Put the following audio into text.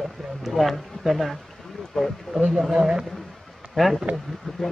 បាទទៅណាទៅយកណាហ៎?